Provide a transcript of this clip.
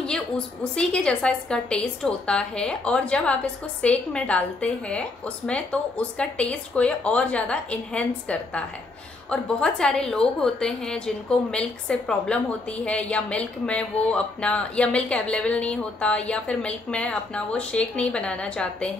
ये उसी के जैसा इसका टेस्ट होता है और जब आप इसको शेक में डालते हैं उसमें तो उसका टेस्ट को ये और ज़्यादा इन्हेंस करता है। और बहुत सारे लोग होते हैं जिनको मिल्क से प्रॉब्लम होती है या मिल्क में वो अपना या मिल्क अवेलेबल नहीं होता या फिर मिल्क में अपना वो शेक नहीं बनाना चाहते।